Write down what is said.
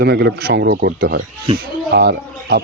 এগুলো সংগ্রহ করতে হয়। আর।